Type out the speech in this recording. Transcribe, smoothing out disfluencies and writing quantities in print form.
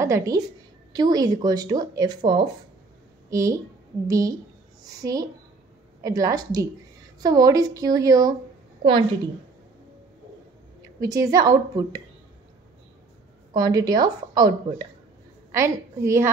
That is Q is equals to F of A, B, C at last D. So what is Q here? Quantity, which is the output, quantity of output. And we have